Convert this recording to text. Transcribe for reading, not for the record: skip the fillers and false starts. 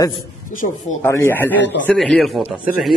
هز. شوف فوطه. اري لي حل حل، سرح لي الفوطه، سرح لي.